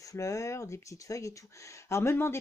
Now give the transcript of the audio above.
Fleurs, des petites feuilles et tout. Alors, me demandez